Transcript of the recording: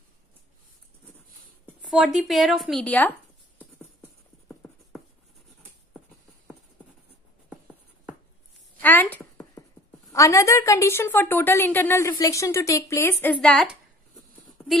For the pair of media, and another condition for total internal reflection to take place is that the